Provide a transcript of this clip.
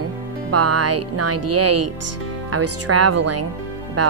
By 98, I was traveling about